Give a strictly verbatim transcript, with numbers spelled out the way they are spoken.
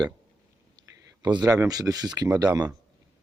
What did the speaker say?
Pozdrawiam przede wszystkim Adama.